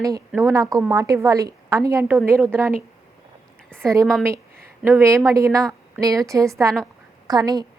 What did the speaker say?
నువ్వు నాకు మాట ఇవ్వాలి అని అంటుంది రుద్రాణి. సరే మమ్మీ, నువ్వేం అడిగినా నేను చేస్తాను, కానీ.